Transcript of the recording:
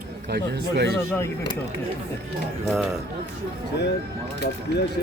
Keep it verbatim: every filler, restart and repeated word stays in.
Kaycınız kayış. Gibi Ha. Şey, tatlıya şey.